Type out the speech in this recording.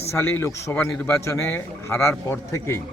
সালে লোকসভা নির্বাচনে হারার পর থেকেই।